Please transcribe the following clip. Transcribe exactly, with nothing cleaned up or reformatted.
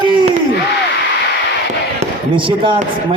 निश्चितच.